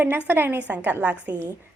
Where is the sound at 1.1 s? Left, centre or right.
Left.